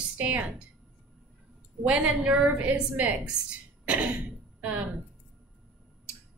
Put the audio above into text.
When a nerve is mixed,